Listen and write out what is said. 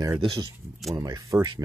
There, this is one of my first